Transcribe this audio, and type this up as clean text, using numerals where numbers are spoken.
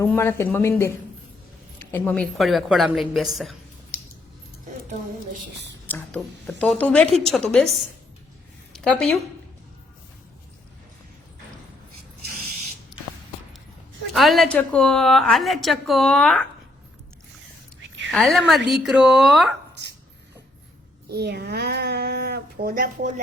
રૂમમાં નથી, એની મમ્મીને દે. એની મમ્મી ખોડામાં લઈને બેસશે. તો હું બેસીશ. હા, તો તું બેઠી જ છો, તું બેસ. કપિયું, આલે ચકો, આલે ચકો, આલે માં દીકરો. યા, ફોદા ફોદા.